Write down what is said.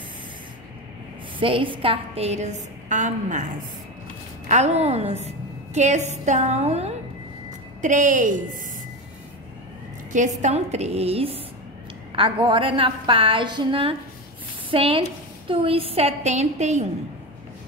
6 carteiras a mais. Alunos, questão 3. Questão 3. Agora na página 171.